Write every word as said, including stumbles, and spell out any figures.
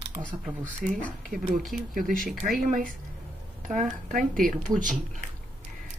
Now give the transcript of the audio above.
Mostrar pra vocês. Quebrou aqui, porque eu deixei cair, mas tá, tá inteiro o pudim.